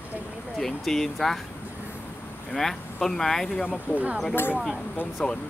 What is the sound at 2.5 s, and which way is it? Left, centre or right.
Speech, centre.